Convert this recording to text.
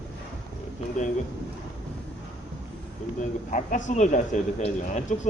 밴드 앵글 바깥손을 잘 써야 돼. 세연이 안쪽 손.